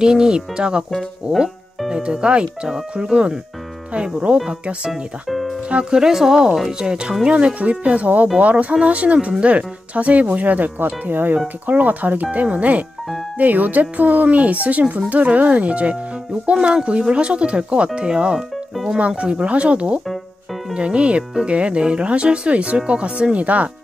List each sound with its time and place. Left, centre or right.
0.0 s speech: centre
1.9 s speech: centre
4.5 s speech: centre
11.1 s speech: right